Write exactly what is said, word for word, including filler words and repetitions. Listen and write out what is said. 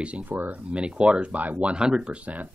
For many quarters by one hundred percent.